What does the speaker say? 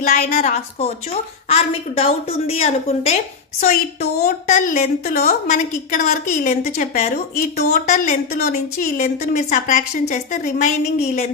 ఇలా అయినా రాసుకోవచ్చు. ఆర్ మీకు డౌట్ ఉంది అనుకుంటే, సో ఈ టోటల్ లెంత్లో మనకి ఇక్కడ వరకు ఈ లెంత్ చెప్పారు. ఈ టోటల్ లెంత్లో నుంచి ఈ లెంత్ని మీరు సబ్ట్రాక్షన్ చేస్తే రిమైనింగ్ ఈ లెంత్.